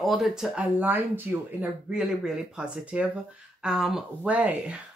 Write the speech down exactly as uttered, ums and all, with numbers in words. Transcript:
Order to align you in a really, really positive um, way.